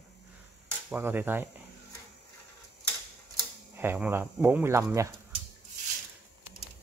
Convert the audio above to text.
Các bác có thể thấy hẹn là 45 nha.